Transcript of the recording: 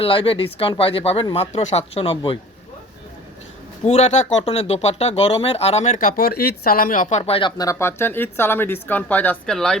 লাইভে ডিসকাউন্ট প্রাইজে পাবেন মাত্র 790। পুরাটা কটনের দোপাট্টা, গরমের আরামের কাপড়, ঈদ সালামি অফার প্রাইস আপনারা পাচ্ছেন। ঈদ সালামি ডিসকাউন্ট প্রাইস আজকের লাইভ।